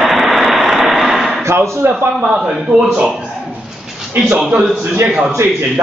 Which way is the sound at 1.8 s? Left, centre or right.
Right.